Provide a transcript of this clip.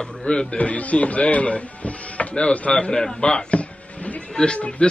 For the real deal, you see what I'm saying? Like, now it's time for that box. This